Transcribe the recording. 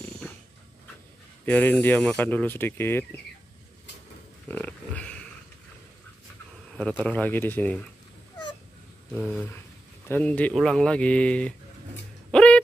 Biarin dia makan dulu sedikit. Nah, baru taruh lagi di sini. Nah, dan diulang lagi. Urit.